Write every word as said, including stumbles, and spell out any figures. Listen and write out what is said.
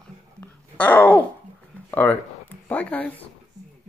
Oh! All right. Bye, guys.